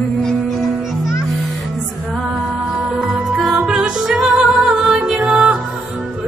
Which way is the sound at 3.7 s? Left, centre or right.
Centre.